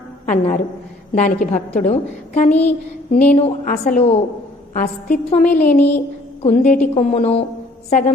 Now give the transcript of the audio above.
అన్నారు. దానికి భక్తుడు, కానీ నేను అసలు అస్తిత్వమే లేని కుందేటి కొమ్మునో, సగం